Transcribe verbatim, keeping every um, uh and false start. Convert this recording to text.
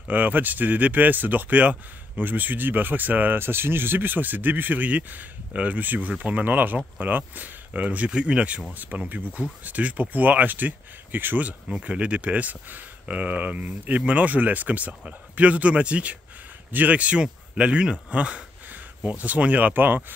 Euh, en fait, c'était des D P S d'Orpea. Donc je me suis dit, bah, je crois que ça, ça se finit, je sais plus, je crois que c'est début février. Euh, je me suis dit, bon, je vais le prendre maintenant l'argent, voilà. Euh, donc j'ai pris une action, hein, c'est pas non plus beaucoup. C'était juste pour pouvoir acheter quelque chose, donc les D P S. Euh, et maintenant je laisse comme ça, voilà. Pilote automatique, direction la Lune, hein. Bon, ça se trouve on n'ira pas, hein.